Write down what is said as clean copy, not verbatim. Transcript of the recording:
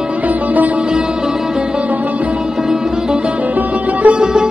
(no speech)